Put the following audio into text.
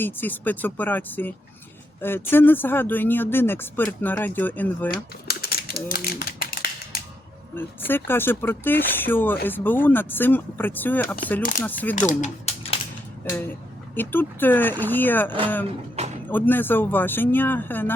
Цій спецоперації. Це не згадує ні один експерт на радіо НВ. Це каже про те, що СБУ над цим працює абсолютно свідомо. І тут є одне зауваження.